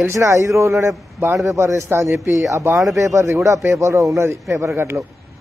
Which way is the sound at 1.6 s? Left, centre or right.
Right.